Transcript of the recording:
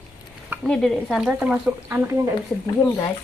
Ini Dedek Sandra termasuk anaknya nggak bisa diem guys.